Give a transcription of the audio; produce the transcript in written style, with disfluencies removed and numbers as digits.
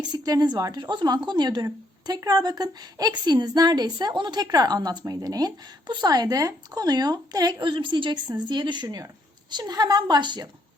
Eksikleriniz vardır. O zaman konuya dönüp tekrar bakın. Eksiğiniz neredeyse onu tekrar anlatmayı deneyin. Bu sayede konuyu direkt özümseyeceksiniz diye düşünüyorum. Şimdi hemen başlayalım.